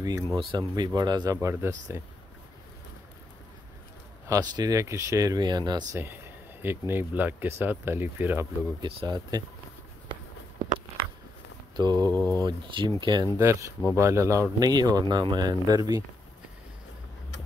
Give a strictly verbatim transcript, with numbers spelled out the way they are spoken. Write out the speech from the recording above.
भी मौसम भी बड़ा ज़बरदस्त है। ऑस्ट्रेलिया के शहर वियना से एक नई ब्लॉग के साथ अली फिर आप लोगों के साथ है। तो जिम के अंदर मोबाइल अलाउड नहीं है और ना मैं अंदर भी।